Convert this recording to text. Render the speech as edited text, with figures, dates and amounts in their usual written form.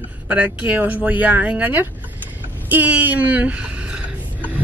¿Para qué os voy a engañar? Y...